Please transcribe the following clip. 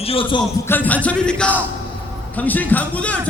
민주노총 북한 간첩입니까? 당신 간부들.